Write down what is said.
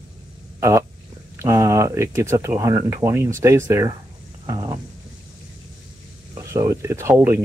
Up. It gets up to 120 and stays there. So it's holding.